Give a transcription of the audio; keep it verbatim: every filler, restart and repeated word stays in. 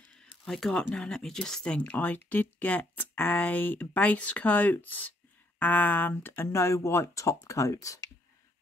I got, now let me just think, I did get a base coat and a no wipe top coat.